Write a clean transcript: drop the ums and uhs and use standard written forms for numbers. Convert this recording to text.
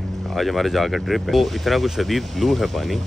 आज हमारे जहाँ का ट्रिप है वो इतना कुछ शदीद ब्लू है पानी।